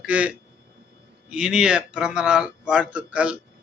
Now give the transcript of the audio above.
இனிய பிறந்தநாள் வாழ்த்துக்கள்.